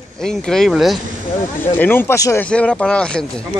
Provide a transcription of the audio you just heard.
Es increíble, ¿eh? En un paso de cebra para la gente.